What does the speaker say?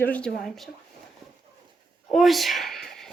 Роздіваємося. Ось.